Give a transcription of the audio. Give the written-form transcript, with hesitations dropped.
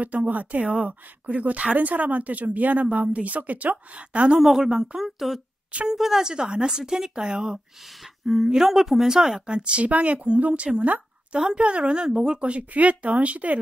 것 같아요. 그리고 다른 사람한테 좀 미안한 마음도 있었겠죠? 나눠 먹을 만큼 또 충분하지도 않았을 테니까요. 이런 걸 보면서 약간 지방의 공동체 문화? 또 한편으로는 먹을 것이 귀했던 시대를